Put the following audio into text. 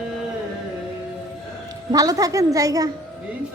ভালো থাকেন, জায়গা।